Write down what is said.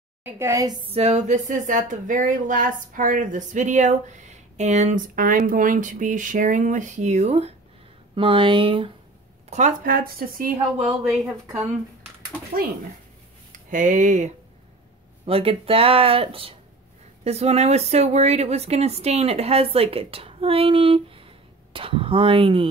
Alright guys, so this is at the very last part of this video, and I'm going to be sharing with you my cloth pads to see how well they have come clean. Hey, look at that. This one I was so worried it was going to stain. It has like a tiny, tiny